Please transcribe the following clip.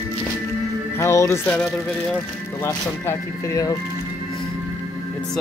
How old is that other video? The last unpacking video? It's